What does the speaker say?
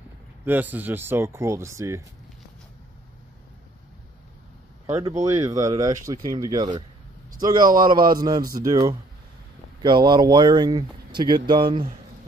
This is just so cool to see. Hard to believe that it actually came together. Still got a lot of odds and ends to do. Got a lot of wiring to get done.